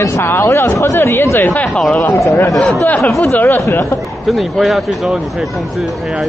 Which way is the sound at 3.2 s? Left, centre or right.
Left.